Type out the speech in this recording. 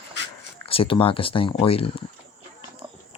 Kasi tumagas na yung oil.